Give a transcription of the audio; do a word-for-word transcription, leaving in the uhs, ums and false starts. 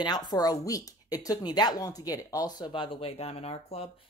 Been out for a week. It took me that long to get it. Also, by the way, Diamond Art Club,